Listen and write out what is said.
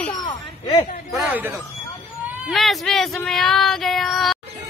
मैं स्पेस में आ गया।